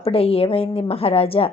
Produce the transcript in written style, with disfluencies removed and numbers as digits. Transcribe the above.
అప్పుడే ఏమైంది మహారాజా?